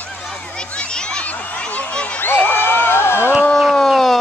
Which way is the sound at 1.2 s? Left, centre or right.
Left.